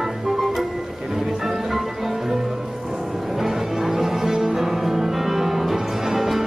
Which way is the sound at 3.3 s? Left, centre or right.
Centre.